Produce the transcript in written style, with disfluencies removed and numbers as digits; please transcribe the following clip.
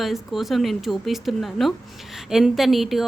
కోసం నేను చూపిస్తున్నాను ఎంత నీట్గా.